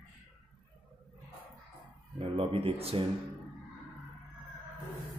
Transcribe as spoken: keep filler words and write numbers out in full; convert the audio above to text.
Lobby দেখছেন।